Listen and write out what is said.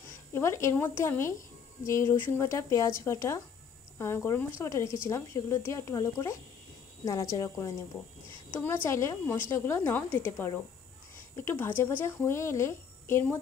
এবার এর মধ্যে আমি যে রসুন বাটা, পেঁয়াজ বাটা আর গরম মশলা বাটা রেখেছিলাম সেগুলো দিয়ে একটু ভালো করে নাড়াচাড়া করে নেব। তোমরা চাইলে মশলাগুলো নাও দিতে পারো। একটু ভাজা ভাজা হয়ে এলে এর মধ্যে।